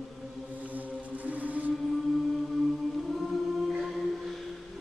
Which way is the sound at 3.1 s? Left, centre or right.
Centre.